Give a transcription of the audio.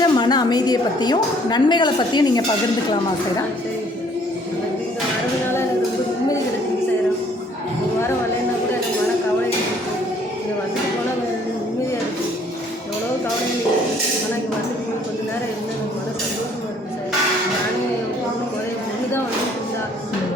மன அமைதியை பற்றியும் நன்மைகளை பற்றியும் நீங்கள் பகிர்ந்துக்கலாமா சார்? சரிங்க சார். எனக்கு இங்கே வரதுனால எனக்கு ரொம்ப நிம்மதி கிடைச்சிருக்கு சார். ஒரு வாரம் வரலைன்னா கூட எனக்கு மன கவலை இருக்கும். இங்கே வந்துட்டு போனால் எனக்கு நிம்மதியாக இருக்குது. எவ்வளோ கவலைகள் இருக்குது, ஆனால் இங்கே வந்துட்டு போய் கொஞ்ச நேரம் இருந்தால் எனக்கு மன சந்தோஷமாக இருக்குது சார். நானும் என் பொண்ணு, முதல் என் பொண்ணு தான் வந்துட்டு இருந்தா.